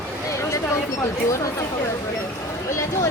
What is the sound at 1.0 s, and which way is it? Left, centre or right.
Speech, left.